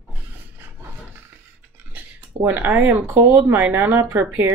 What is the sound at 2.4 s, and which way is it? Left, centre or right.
Speech, right.